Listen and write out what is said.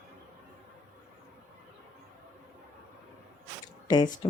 Taste.